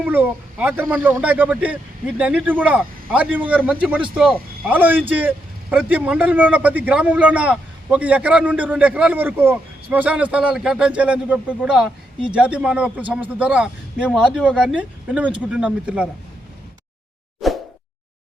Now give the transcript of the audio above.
భూములు ఆక్రమణలో ఉన్నాయి కాబట్టి వీటిని అన్నింటినీ కూడా ఆర్డీఓ గారు మంచి మనసుతో ఆలోచించి ప్రతి మండలంలోన, ప్రతి గ్రామంలోన 1 ఎకరా నుండి 2 ఎకరాల వరకు శ్మశాన స్థలాలు కేటాయించాలని చెప్పి కూడా ఈ జాతీయ మానవ హక్కుల సంస్థ ద్వారా మేము ఆర్డీఓ గారిని విన్నవించుకుంటున్నాం మిత్రులారా.